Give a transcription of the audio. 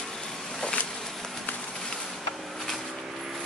(no speech)